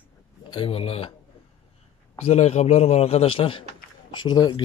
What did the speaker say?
Eyvallah. Güzel ayakkabıları var arkadaşlar. Şurada.